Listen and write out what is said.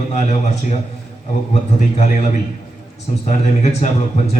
24 വാർഷിക പദ്ധതി കാലയളവിൽ സംസ്ഥാനത്തെ മികച്ച ബ്ലോക്ക് പഞ്ചായത്ത്.